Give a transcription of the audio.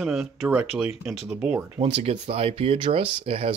Directly into the board. Once it gets the IP address, it has